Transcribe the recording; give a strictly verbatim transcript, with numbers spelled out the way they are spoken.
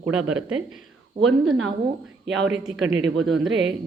ಕೂಡ ಬರುತ್ತೆ. ಒಂದು ನಾವು ಯಾವ ರೀತಿ ಕಂಡುಹಿಡಿಬೋದು ಅಂದರೆ.